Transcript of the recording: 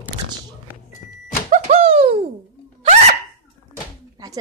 Woohoo!